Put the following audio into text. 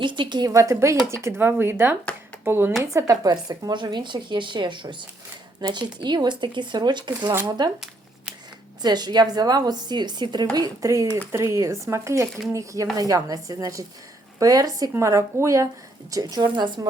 Їх тільки в АТБ є тільки два вида: полуниця та персик. Може, в інших є ще щось. Значить, і ось такі сирочки Злагода. Це ж я взяла ось всі три смаки, які в них є в наявності. Значить, персик, маракуя, чорна смородина.